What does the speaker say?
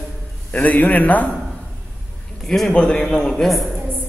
ரெண்டு யூனியன்னா யூனியன் போட தெரியுங்களா உங்களுக்கு?